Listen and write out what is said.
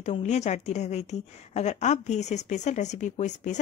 तो उंगलियां चाटती रह गई थी। अगर आप भी इस स्पेशल रेसिपी को स्पेशल।